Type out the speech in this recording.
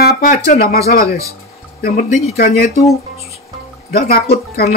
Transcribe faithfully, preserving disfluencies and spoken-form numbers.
Apa aja nggak masalah guys. Yang penting ikannya itu nggak takut karena.